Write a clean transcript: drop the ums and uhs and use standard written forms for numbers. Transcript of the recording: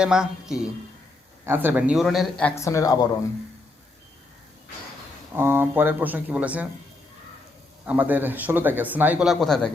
কি? অ্যান্সার হবে নিউরনের অ্যাক্সনের আবরণ। পরের প্রশ্ন কি বলেছে আমাদের 16 থেকে, স্নায়ুকলা কোথায় থাকে?